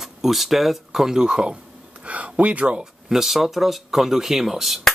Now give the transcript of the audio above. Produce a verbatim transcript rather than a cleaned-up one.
Usted condujo. We drove. Nosotros condujimos.